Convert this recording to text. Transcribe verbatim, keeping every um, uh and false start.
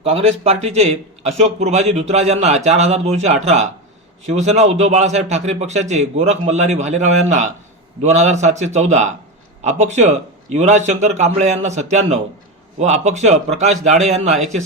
काँग्रेस पार्टीचे अशोक पुरभाजी धुतराज यांना चार हजार दोनशे अठरा, शिवसेना उद्धव बाळासाहेब ठाकरे पक्षाचे गोरख मल्हारी भालेराव यांना दोन हजार सातशे चौदा, अपक्ष युवराज शंकर कांबळे यांना सत्त्याण्णव व अपक्ष प्रकाश दाढे यांना एकशे.